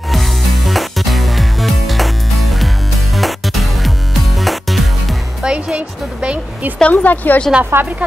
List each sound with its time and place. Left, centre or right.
0.1 s music: centre
5.4 s speech: centre
6.8 s speech: left
7.7 s speech: right